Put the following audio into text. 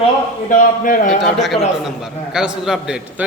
এটা আপনার এটা ঢাকা মেট্রো নাম্বার, কাগজপত্র আপডেট। তো।